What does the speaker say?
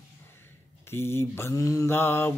की बंदा।